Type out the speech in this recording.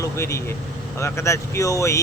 કરી છે. હવે કદાચ કયો હોય.